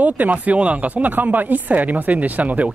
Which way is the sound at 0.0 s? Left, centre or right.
Right.